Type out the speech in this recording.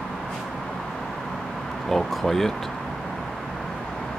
All quiet.